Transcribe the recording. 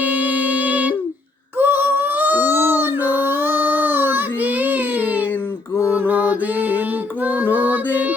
কোনো দিন, কোনো দিন, কোনো দিন।